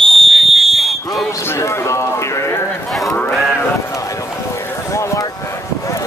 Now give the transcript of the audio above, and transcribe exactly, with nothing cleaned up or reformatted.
Grove Smith, the ball carrier. Come on, Lark.